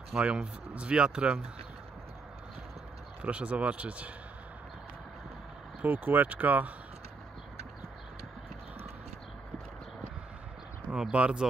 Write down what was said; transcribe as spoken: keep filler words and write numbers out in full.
Mają z wiatrem. Proszę zobaczyć. Pół kółeczka. No, bardzo.